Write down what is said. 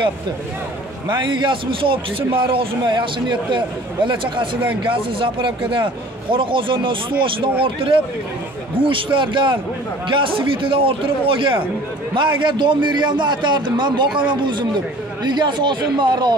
Yapti. Man egasi bo'lsa olib ketsin, man roziman. Yaxshi niyatda bola chaqasidan, gazni заправка dan, qora qozondan, ustuvoshidan orttirib, go'shtlardan, gaz svetidan orttirib olgan. Man agar don berganimda atardim, man boqaman bu o'zim deb. Egasi olsin, man rozi.